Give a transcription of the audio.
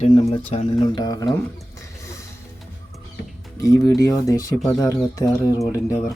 നമ്മളെ ചാനലിലുണ്ടാകണം. ഈ വീഡിയോ ദേശീയപാത 66 റോഡിന്റെ.